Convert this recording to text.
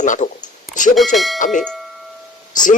নাটক। সে বলছেন আপনি।